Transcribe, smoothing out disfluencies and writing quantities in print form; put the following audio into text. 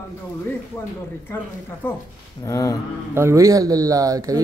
Don Luis cuando Ricardo se casó. Ah, don Luis, el de la que